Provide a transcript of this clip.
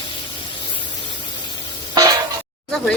হয়ে।